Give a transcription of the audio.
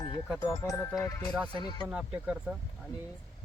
हे खत वापरलं तर ते रासायनिक पण आपटे करतं आणि.